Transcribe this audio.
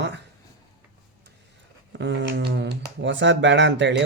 ಹೊಸದು ಬೇಡ ಅಂತೇಳಿ.